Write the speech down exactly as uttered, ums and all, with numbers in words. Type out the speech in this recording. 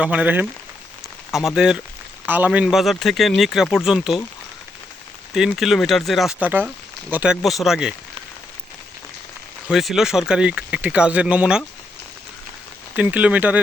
রহমান রহিম। আমাদের আলামিন বাজার থেকে নিকরা পর্যন্ত তিন কিলোমিটার যে রাস্তাটা গত এক বছর আগে হয়েছিল, সরকারি একটি কাজের নমুনা, তিন কিলোমিটারের।